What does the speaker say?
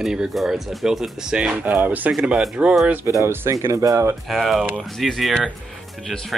Regards. I built it the same. I was thinking about drawers, but I was thinking about how it's easier to just